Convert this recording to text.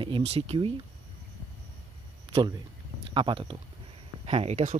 এমসিকিউই চলবে আপাতত। হ্যাঁ, এটা সত্যি।